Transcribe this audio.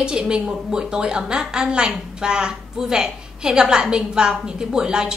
Anh chị mình một buổi tối ấm áp, an lành và vui vẻ. Hẹn gặp lại mình vào những cái buổi live.